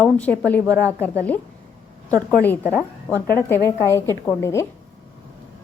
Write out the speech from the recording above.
Round ಶೇಪಲ್ಲಿ ಬರೋ ಆಕಾರದಲ್ಲಿ ತೊಟ್ಕೊಳ್ಳಿ. ಈ ಥರ ಒಂದು ಕಡೆ ತೆವೆ ಕಾಯಕ್ಕೆ ಇಟ್ಕೊಂಡಿರಿ.